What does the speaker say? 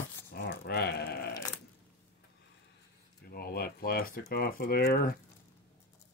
All right. Get all that plastic off of there.